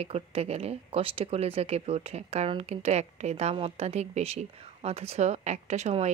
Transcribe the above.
করতে গেলে কষ্টে কলেজা কেঁপে ওঠে। কারণ কিন্তু একটাই, দাম অত্যাধিক বেশি। অথচ একটা সময়।